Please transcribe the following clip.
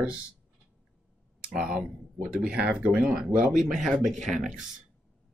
What do we have going on? Well, we might have mechanics.